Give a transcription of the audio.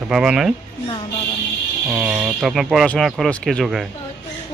বাবা নাই? না, বাবা নাই। ও, তো আপনার পড়াশোনার খরচ কে যোগায়?